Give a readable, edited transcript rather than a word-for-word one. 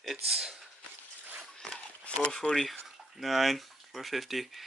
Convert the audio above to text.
It's 4:49, 4:50.